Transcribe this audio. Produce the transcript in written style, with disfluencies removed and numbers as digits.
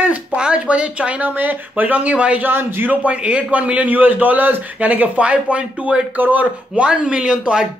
5 बजे चाइना में बजरंगी भाईजान 0.81 million US dollars यानी कि 5.28 करोड़ 1 मिलियन तो आज।